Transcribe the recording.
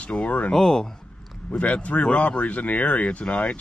Store, and we've had 3 robberies in the area tonight.